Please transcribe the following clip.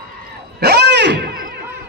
ఏయ్!